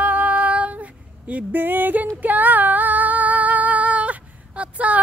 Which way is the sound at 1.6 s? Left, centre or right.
Right.